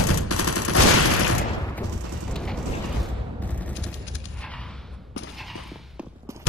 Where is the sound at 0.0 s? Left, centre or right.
Left.